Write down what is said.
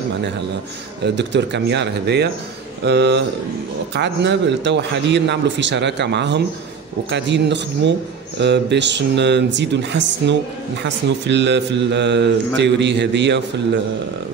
معناها الدكتور كاميار هذايا. قعدنا توا حاليا نعملوا في شراكة معاهم وقاعدين نخدموا باش نزيدوا نحسنوا في ال théorie هذيا وفي.